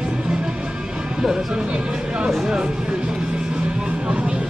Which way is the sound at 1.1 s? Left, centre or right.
Centre.